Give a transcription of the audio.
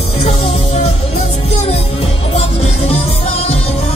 Come on, girl, let's get it. I want to get.